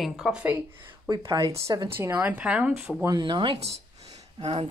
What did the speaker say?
And coffee. We paid £79 for one night, and